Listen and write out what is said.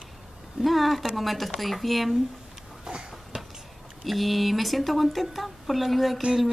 Nada, hasta el momento estoy bien y me siento contenta por la ayuda que él me